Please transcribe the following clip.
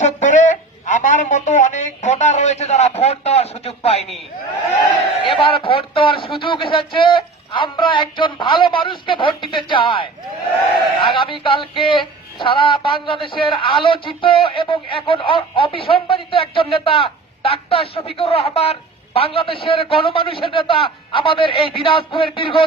ধরে আমার মতো অনেক ভোটার রয়েছে যারা ভোট দেওয়ার সুযোগ পায়নি। এবার ভোট দেওয়ার সুযোগ এসেছে, আমরা একজন ভালো মানুষকে ভোট দিতে চাই। আগামীকালকে সারা বাংলাদেশের আলোচিত এবং এখন অবিসংবাদিত একজন নেতা ডাক্তার শফিকুর রহমান, বাংলাদেশের গণমানুষের নেতা, আমাদের এই দিনাজপুরের দীর্ঘ।